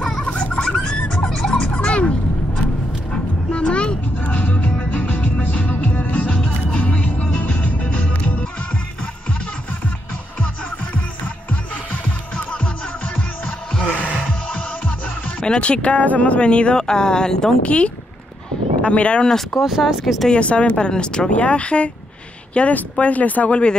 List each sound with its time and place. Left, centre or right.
0.2 s pig: left
1.2 s music: centre
1.7 s music: left
13.8 s music: right
15.4 s speech: left
17.6 s speech: left
19.6 s speech: centre
20.2 s speech: left